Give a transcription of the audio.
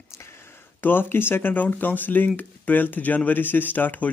तो आपकी second round counselling 12 जनवरी से स्टार्ट हो।